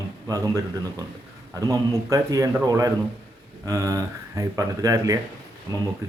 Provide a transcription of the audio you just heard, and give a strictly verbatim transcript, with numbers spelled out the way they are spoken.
ഭാഗം വരുന്നുണ്ടെന്നൊക്കെ ഉണ്ട്. അത് മമ്മൂക്ക ചെയ്യേണ്ട റോളായിരുന്നു. പറഞ്ഞിട്ട് കാര്യമില്ല, മമ്മൂക്ക.